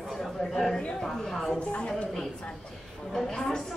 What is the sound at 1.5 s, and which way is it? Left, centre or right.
Speech, left.